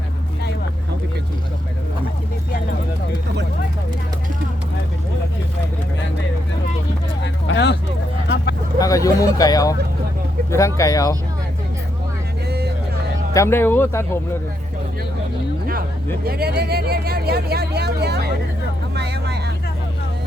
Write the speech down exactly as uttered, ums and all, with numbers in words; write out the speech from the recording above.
เขาที่เป็นสูตรไปแล้ว ไปเปลี่ยนแล้ว ถ้าก็อยู่มุมไก่เอา อยู่ทางไก่เอา จำได้ว่าตัดผมเลย เดี๋ยวเดี๋ยวเดี๋ยวเดี๋ยวเดี๋ยวเดี๋ยวเดี๋ยวเดี๋ยวเดี๋ยวเอาใหม่เอาใหม่อ่ะ